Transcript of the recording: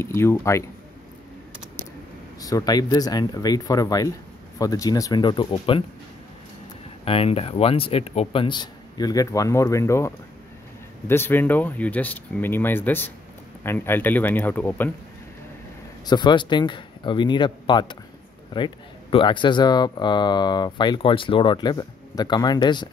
GUI. So type this and wait for a while for the Genus window to open. And once it opens, you'll get one more window. This window, you just minimize this, and I'll tell you when you have to open. So first thing, we need a path, right? To access a file called slow.lib, the command is